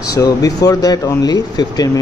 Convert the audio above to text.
So before that only 15